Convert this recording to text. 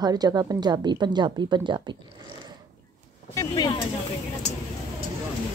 हर जगह पंजाबी, पंजाबी, पंजाबी।